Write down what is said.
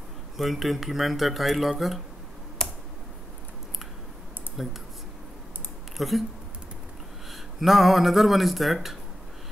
Going to implement that iLogger like this. Okay, now another one is that